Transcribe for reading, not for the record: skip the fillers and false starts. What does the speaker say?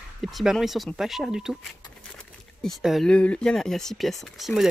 Les petits ballons, ils sont pas chers du tout. Il y a 6 pièces, 6 modèles.